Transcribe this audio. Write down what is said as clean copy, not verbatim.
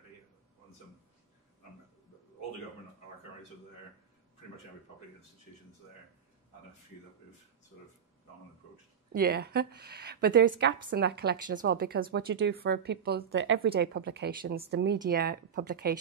Ones all the government archives are there, pretty much every public institution's there, and a few that we've sort of gone and approached. Yeah, but there's gaps in that collection as well, because what you do for people, the everyday publications, the media publications,